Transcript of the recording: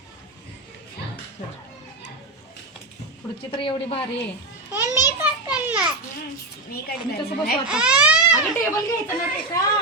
पुढची तर एवढी भारी आहे. मी पकडणार. मी कसं बसू आता? अगं, टेबल घ्यायचं ना रे का?